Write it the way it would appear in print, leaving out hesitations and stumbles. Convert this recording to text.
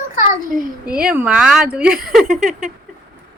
এ মা, দুই।